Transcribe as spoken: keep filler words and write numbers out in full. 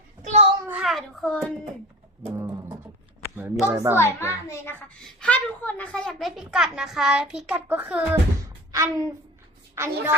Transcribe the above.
กรงค่ะทุกคน อืมไหนมี กรง อะไรบ้าง สวยมากเลยนะคะ ถ้าทุกคนนะคะอยากได้พิกัดนะคะ พิกัดก็คืออันอันด